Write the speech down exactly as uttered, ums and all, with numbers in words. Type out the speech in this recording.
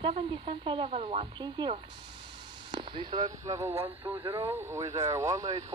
Seven, descend flight level one three zero. Descent level one two zero, Wizz Air one eight four.